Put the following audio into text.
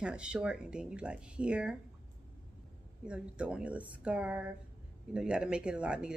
Kind of short, and then you like here, you know, you throw on your little scarf. You know, you got to make it a lot neater.